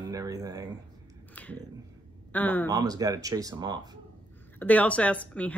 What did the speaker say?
And everything. Mama's got to chase them off. They also asked me